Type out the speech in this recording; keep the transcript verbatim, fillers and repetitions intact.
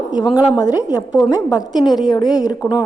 இவங்கள மாதிரி எப்போவுமே பக்தி நெறியோடயே இருக்கணும்.